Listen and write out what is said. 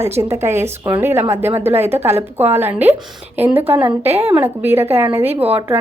చింతకాయ వేసుకోండి. ఇలా మధ్య మధ్యలో అయితే కలుపుకోవాలండి. ఎందుకనంటే మనకు బీరకాయ అనేది వాటర్.